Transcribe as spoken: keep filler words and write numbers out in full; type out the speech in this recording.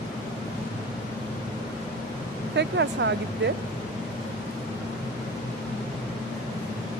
Tekrar sağa gitti.